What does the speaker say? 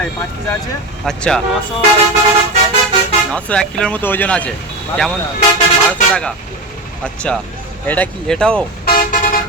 5 piece আছে। আচ্ছা। 900। 901 কিলোর মতো ওজন আছে। কেমন? 1200 টাকা। আচ্ছা, এটা কি? এটাও?